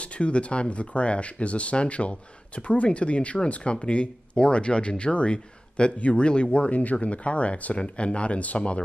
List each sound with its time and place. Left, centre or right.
0.0 s speech: left
3.7 s speech: left
5.9 s speech: left
6.2 s speech: left
6.8 s speech: left